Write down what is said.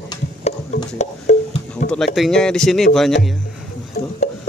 Nah, untuk lightingnya di sini banyak ya. Tuh.